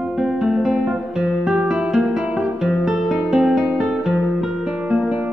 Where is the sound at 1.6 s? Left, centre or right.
Centre.